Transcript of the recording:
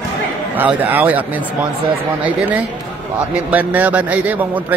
ឲ្យតែឲ្យអត់មាន sponsor ស្មនអីទេណាបើអត់មាន banner អីទេបងប្អូន។